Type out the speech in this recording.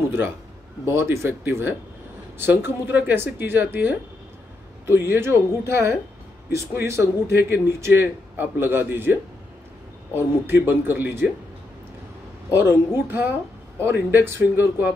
मुद्रा बहुत इफेक्टिव है। शंख मुद्रा कैसे की जाती है? तो ये जो अंगूठा है इसको इस अंगूठे के नीचे आप लगा दीजिए और मुट्ठी बंद कर लीजिए और अंगूठा और इंडेक्स फिंगर को आप।